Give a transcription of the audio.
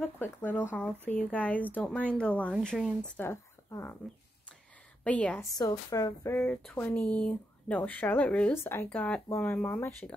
A quick little haul for you guys. Don't mind the laundry and stuff. But yeah, so Forever 20, no, Charlotte Russe, I got, well, my mom actually got